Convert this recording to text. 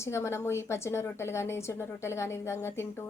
మంచిగా మనము ఈ పజ్జొన్న రొట్టెలు కానీ జొన్న రొట్టెలు కానీ ఈ విధంగా తింటూ.